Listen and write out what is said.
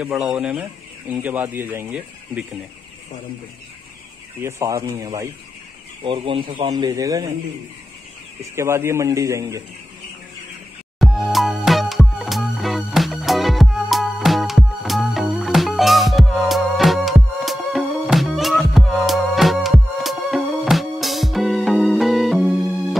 बड़ा होने में इनके बाद ये जाएंगे बिकने फार्म पे। ये फार्म ही है भाई, और कौन से फार्म भेजेगा नहीं, इसके बाद ये मंडी जाएंगे।